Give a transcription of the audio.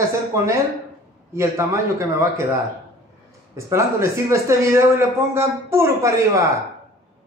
A hacer con él y el tamaño que me va a quedar. Esperando les sirva este video y le pongan puro para arriba.